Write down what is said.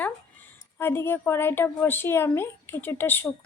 ওদিকে কড়াইটা বসিয়ে আমি কিছুটা শুকনো।